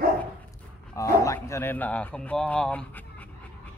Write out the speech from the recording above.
Lạnh cho nên là không có.